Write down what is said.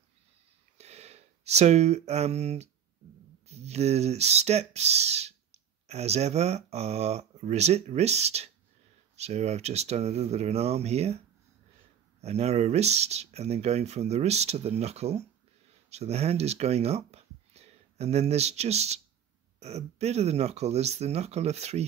So the steps, as ever, are wrist. So I've just done a little bit of an arm here, a narrow wrist, and then going from the wrist to the knuckle. So the hand is going up, and then there's just a bit of the knuckle. There's the knuckle of three